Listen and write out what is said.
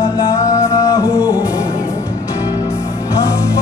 Laho. Ang